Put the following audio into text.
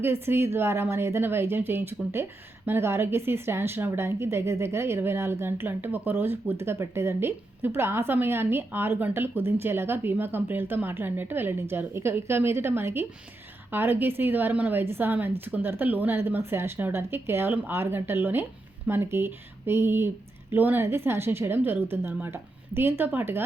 ఆరోగ్యశ్రీ ద్వారా మనం ఏదైనా వైద్యం చేయించుకుంటే మనకు ఆరోగ్యశ్రీ శాంక్షన్ అవ్వడానికి దగ్గర దగ్గర 24 గంటలు, అంటే ఒక రోజు పూర్తిగా పెట్టేదండి. ఇప్పుడు ఆ సమయాన్ని 6 గంటలు కుదించేలాగా బీమా కంపెనీలతో మాట్లాడినట్టు వెల్లడించారు. ఇక మీదట మనకి ఆరోగ్యశ్రీ ద్వారా మన వైద్య సహాయం అందించుకున్న తర్వాత లోన్ అనేది మనకు శాంక్షన్ అవ్వడానికి కేవలం 6 గంటల్లోనే మనకి ఈ లోన్ అనేది శాంక్షన్ చేయడం జరుగుతుందన్నమాట. దీంతో పాటుగా.